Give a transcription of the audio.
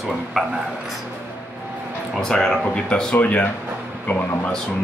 O empanadas. Vamos a agarrar poquita soya, como nomás un